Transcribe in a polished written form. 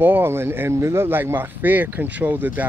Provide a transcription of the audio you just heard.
Falling, and it looked like my fear controlled the